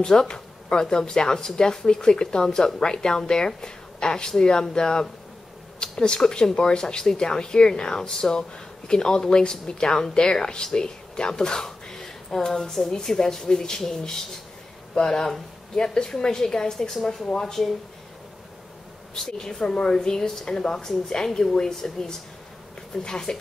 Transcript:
Up or a thumbs down. So definitely click the thumbs up right down there. Actually, the description bar is actually down here now, so you can, all the links will be down there, actually, down below. So YouTube has really changed. But yep, that's pretty much it, guys. Thanks so much for watching. Stay tuned for more reviews and unboxings and giveaways of these fantastic